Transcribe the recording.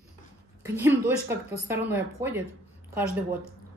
К ним дождь как-то стороной обходит каждый год.